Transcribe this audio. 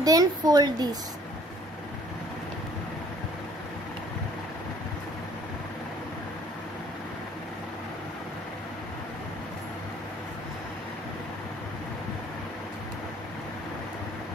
Then fold this.